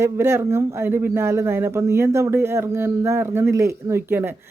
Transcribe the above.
ഇവരിറങ്ങും, അതിന്റെ പിന്നാലെ നയന. അപ്പം നീ എന്താ അവിടെ ഇറങ്ങുന്നില്ലേ എന്ന് ചോദിക്കുകയാണ്.